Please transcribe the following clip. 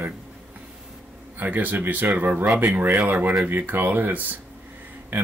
I guess it'd be sort of a rubbing rail or whatever you call it. And